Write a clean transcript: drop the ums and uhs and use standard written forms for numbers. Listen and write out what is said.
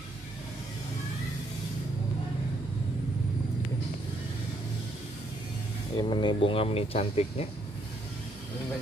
Ini meni bunga meni cantiknya.